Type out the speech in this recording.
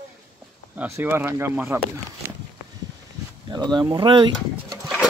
Así va a arrancar más rápido. Ya lo tenemos ready.